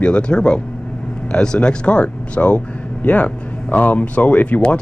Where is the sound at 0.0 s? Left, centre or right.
Centre.